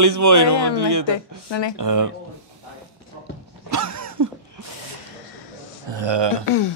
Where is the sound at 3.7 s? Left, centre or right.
Right.